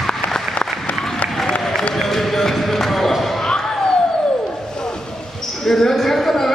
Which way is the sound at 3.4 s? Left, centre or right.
Centre.